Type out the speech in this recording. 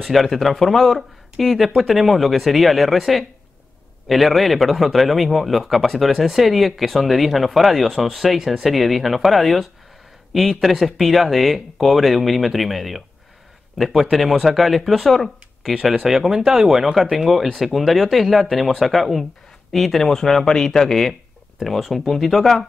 Oscilar este transformador. Y después tenemos lo que sería el RC, el RL, perdón, otra vez lo mismo, los capacitores en serie, que son de 10 nanofaradios, son 6 en serie de 10 nanofaradios, y 3 espiras de cobre de 1,5 milímetros. Después tenemos acá el explosor, que ya les había comentado, y bueno, acá tengo el secundario Tesla, tenemos acá y tenemos una lamparita que tenemos un puntito acá.